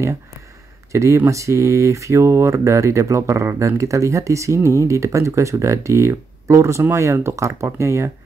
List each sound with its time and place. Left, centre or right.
0.9 s speech: right